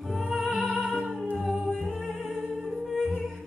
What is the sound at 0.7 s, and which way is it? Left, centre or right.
Music, left.